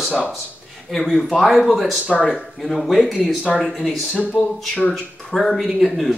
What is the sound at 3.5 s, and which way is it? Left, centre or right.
Speech, centre.